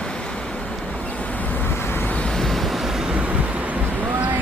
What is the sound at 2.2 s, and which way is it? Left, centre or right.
Vehicle, centre.